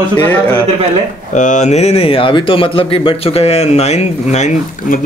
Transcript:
थोड़ी देर पहले। नहीं, अभी तो मतलब कि बढ़ चुका है 9।